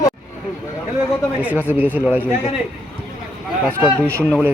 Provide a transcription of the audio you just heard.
দেশি ভার্সেস বিদেশি লড়াই চলছে। রাজকোট 2-0 বলে।